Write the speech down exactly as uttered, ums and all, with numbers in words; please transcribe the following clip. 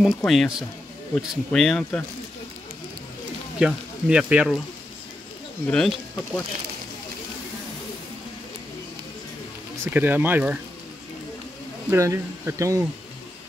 Mundo conhece, ó. oito e cinquenta. Aqui, ó, meia pérola. Um grande pacote. Esse aqui é maior. Grande, vai ter um.